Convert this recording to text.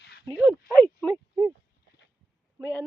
Yun! Ay! May ano?